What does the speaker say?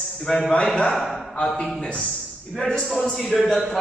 Divided by the thickness. If we are just to consider the